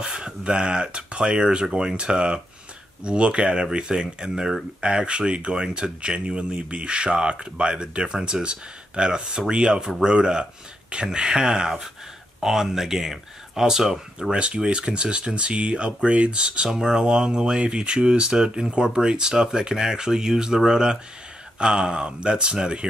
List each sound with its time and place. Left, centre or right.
0.0 s speech: right